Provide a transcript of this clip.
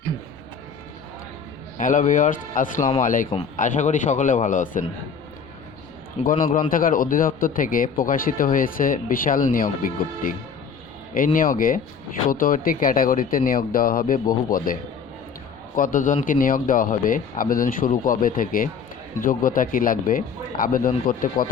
Hello viewers, আসসালামু আলাইকুম। আশা করি সকলে ভালো আছেন। গণগ্রন্থাগার অধিদপ্তর থেকে প্রকাশিত হয়েছে বিশাল নিয়োগ বিজ্ঞপ্তি। এই নিয়োগে 17টি ক্যাটাগরিতে নিয়োগ দেওয়া হবে বহু পদে। কতজনকে নিয়োগ দেওয়া হবে, আবেদন শুরু কবে থেকে, যোগ্যতা কী লাগবে, আবেদন করতে কত